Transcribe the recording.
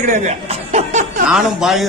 கிடையாது. நானும் பாய்.